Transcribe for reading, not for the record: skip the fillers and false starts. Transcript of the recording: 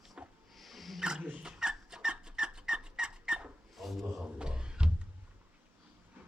Allah Allah.